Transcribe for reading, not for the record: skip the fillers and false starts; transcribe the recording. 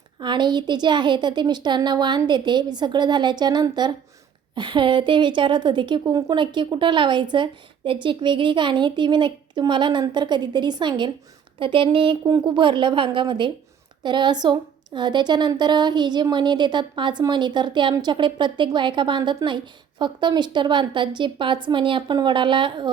आणि इथे जे आहे तर ते मिस्टरांना वाण देते. सगळं झाल्याच्या नंतर ते विचारत होते की कुंकू नक्की कुठं लावायचं, त्याची एक वेगळी कहाणी, ती मी नक्की तुम्हाला नंतर कधीतरी सांगेल. तर त्यांनी कुंकू भरलं भांगामध्ये. तर असो, त्याच्यानंतर ही जे मणी देतात 5 मणी, तर ते आमच्याकडे प्रत्येक बायका बांधत नाही, फक्त मिस्टर बांधतात. जे 5 मणी आपण वडाला.